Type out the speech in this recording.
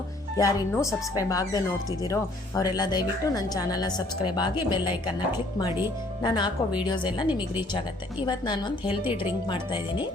ಯಾರಿನ್ನೂ subscribe ಆಗದೆ ನೋಡ್ತಿದ್ದೀರೋ ಅವರೆಲ್ಲ ದಯವಿಟ್ಟು ನನ್ನ ಚಾನಲ್ನ ಸಬ್ಸ್ಕ್ರೈಬ್ ಆಗಿ ಬೆಲ್ಲೈಕನ್ನ ಕ್ಲಿಕ್ ಮಾಡಿ. ನಾನು ಹಾಕೋ ವೀಡಿಯೋಸ್ ಎಲ್ಲ ನಿಮಗೆ ರೀಚ್ ಆಗುತ್ತೆ. ಇವತ್ತು ನಾನು ಒಂದು ಹೆಲ್ತಿ ಡ್ರಿಂಕ್ ಮಾಡ್ತಾಯಿದ್ದೀನಿ.